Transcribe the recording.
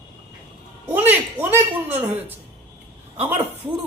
অনেক অনেক উন্নয়ন হয়েছে। আমার ফুড।